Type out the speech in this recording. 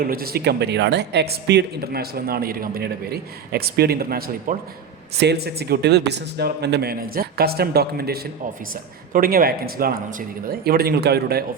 Logistic കമ്പനിയിലാണ്. എക്സ്പീഡ് international എന്നാണ് ഈ ഒരു കമ്പനിയുടെ പേര്. എക്സ്പീഡ് ഇന്റർനാഷണൽ ഇപ്പോൾ sales executive, business development manager, custom documentation officer തുടങ്ങിയ വാക്കൻസികളാണ് അനൗൺസ് ചെയ്തിരിക്കുന്നത്. ഇവിടെ നിങ്ങൾക്ക് അവരുടെ